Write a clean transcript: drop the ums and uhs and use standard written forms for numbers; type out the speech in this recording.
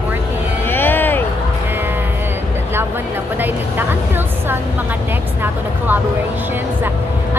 Martin. Yay! And laban lang, padayon lang ta until sa mga next nato na collaborations.